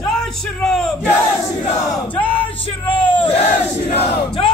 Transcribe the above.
Jai Shri Ram, Jai Shri Ram, Jai Shri Ram, Jai Shri Ram.